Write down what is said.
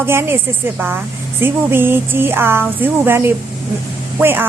Organic စစ်စစ်ပါ။ဇီးဖြူပင်ကြီးအောင်ဇီးဖြူပန်းတွေပွင့်အောင်။